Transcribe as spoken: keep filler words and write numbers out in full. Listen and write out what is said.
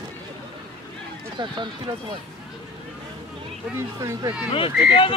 What's that, son? Get out the way. What are you doing back anyway? Move together.